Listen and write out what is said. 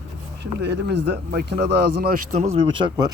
Şimdi elimizde makinede ağzını açtığımız bir bıçak var.